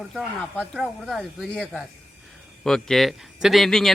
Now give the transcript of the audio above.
கொடுத்தோம், நான் 10 ரூபா கொடுத்தா அது பெரிய காசு. ஓகே, சரி. நீங்கள்.